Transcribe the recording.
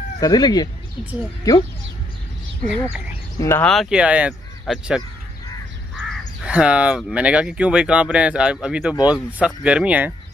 सर्दी लगी है? जी। क्यों? नहा के आए हैं। अच्छा, हाँ, मैंने कहा कि क्यों भाई, कहाँ पर हैं? अभी तो बहुत सख्त गर्मी है।